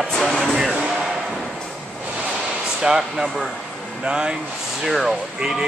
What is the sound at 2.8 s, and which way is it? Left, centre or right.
Speech, centre.